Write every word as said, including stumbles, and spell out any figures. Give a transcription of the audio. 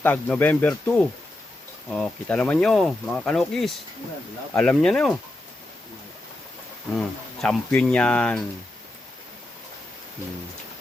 Tag November two. Oh, kita naman nyo, mga kanokis. Alam niya na oh. Mm, champion yan. Mm.